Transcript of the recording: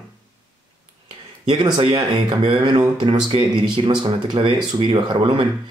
Ya que nos haya cambiado de menú, tenemos que dirigirnos con la tecla de subir y bajar volumen.